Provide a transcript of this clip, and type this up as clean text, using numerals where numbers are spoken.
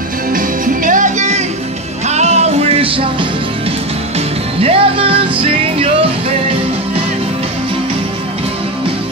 Maggie, I wish I never seen your face.